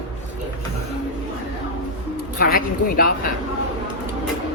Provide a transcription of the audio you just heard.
ขอท้ากินกุ้งอีกรอบค่ะ